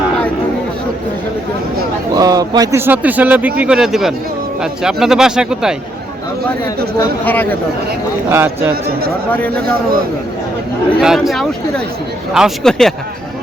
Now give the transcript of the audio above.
35-36 হলে বিক্রি করে দিবেন। আচ্ছা, আপনাদের বাসা কোথায়? আচ্ছা আচ্ছা। আচ্ছা, আউস করিয়া।